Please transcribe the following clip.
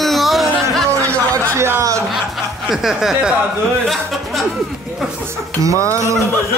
Olha o Bruno fatiado. Você tá doido? Mano.